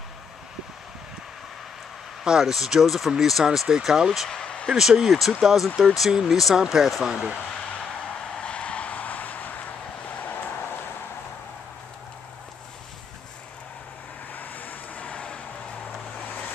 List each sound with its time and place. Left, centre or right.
2.2 s speech: centre
4.3 s a sound: centre
4.6 s speech: centre
8.4 s vehicle: left
14.3 s vehicle: left